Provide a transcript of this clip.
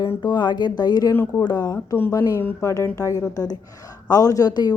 ಹಾಗೆ ಧೈರ್ಯನೂ ಕೂಡ ತುಂಬಾ ಇಂಪಾರ್ಟೆಂಟ್ ಆಗಿರುತ್ತದೆ. ಅವ್ರ ಜೊತೆ.